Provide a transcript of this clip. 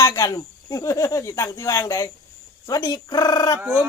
กัน สิตั้งชื่อว่าจั่งใด สวัสดีครับผม